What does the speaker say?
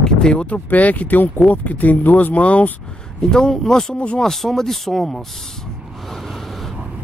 Que tem outro pé, que tem um corpo, que tem duas mãos. Então nós somos uma soma de somas.